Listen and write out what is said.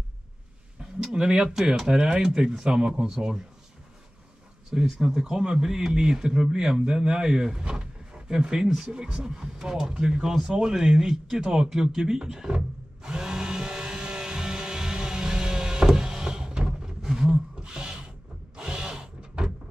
Och det vet vi ju att det här är inte riktigt samma konsol. Så risken att det kommer bli lite problem, den finns ju liksom. Takluckekonsolen är en icke takluckebil. Jaha.